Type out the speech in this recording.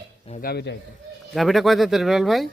হ্যাঁ, গাভিটা এটা। গাভীটা কয় দাঁতের বেলাল ভাই?